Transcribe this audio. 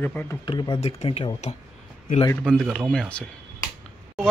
Doctor के पास देखते हैं क्या होता है। ये लाइट बंद कर रहा हूँ मैं यहाँ से।